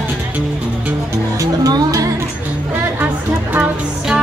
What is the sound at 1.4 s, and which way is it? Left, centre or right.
Music, right.